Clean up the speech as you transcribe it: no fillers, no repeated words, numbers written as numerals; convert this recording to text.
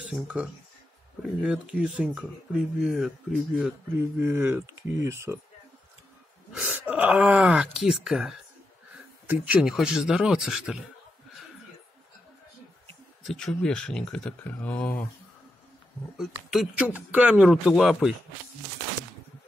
Кисонька. Привет, кисонька. Привет, привет, привет, киса. А, киска. Ты чё, не хочешь здороваться, что ли? Ты чё бешененькая такая? О. Ты чё камеру-то лапой?